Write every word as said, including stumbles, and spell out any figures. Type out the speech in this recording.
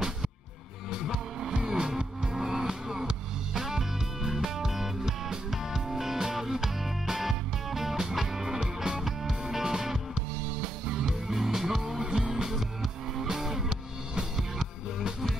Let me hold you in my arms. Let me hold you tight. I'm the king.